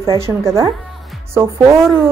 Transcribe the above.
Fashion కదా. So 4